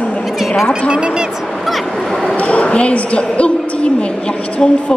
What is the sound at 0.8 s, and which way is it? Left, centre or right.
Speech, right.